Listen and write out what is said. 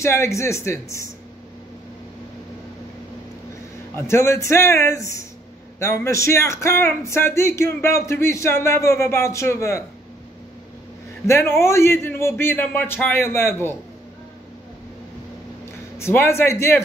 That existence. Until it says that when Mashiach comes, Tzaddikim will be able to reach that level of a Baal Tshuva. Then all Yidden will be in a much higher level. So what is the idea of